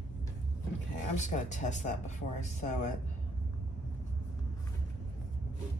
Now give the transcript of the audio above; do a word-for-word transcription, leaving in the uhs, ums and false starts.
Okay, I'm just gonna test that before I sew it.